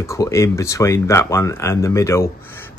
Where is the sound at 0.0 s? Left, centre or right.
Centre.